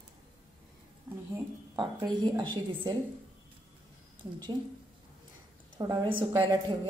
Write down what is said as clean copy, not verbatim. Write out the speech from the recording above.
आणि हे पाकळी ही अशी दिसेल तुमची. थोडा वेळ सुकायला ठेवूया.